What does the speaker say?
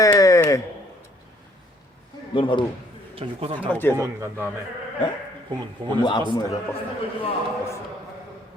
너는 바로 전 6호선 타고 삼박지에서. 보문 간 다음에 에? 보문에서 버스 보문에서 버스. 버스.